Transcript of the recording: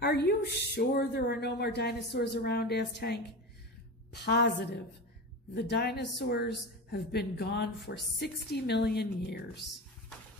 Are you sure there are no more dinosaurs around? Asked Hank. Positive. The dinosaurs have been gone for 60 million years.